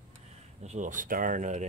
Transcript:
This little star nut.